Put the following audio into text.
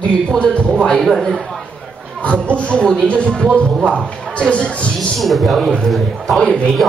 吕布这头发一乱，很不舒服，您就去拨头发，这个是即兴的表演，对不对？导演没要。